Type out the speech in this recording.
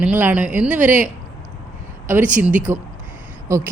പെണ്ണുങ്ങളാണോ എന്ന് വരെ അവർ ചിന്തിക്കും. ഓക്കെ.